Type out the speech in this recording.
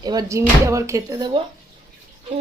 এবার জিমিকে আবার খেতে দেবো।